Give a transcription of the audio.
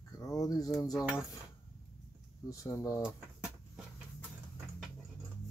Got all these ends off, this end off.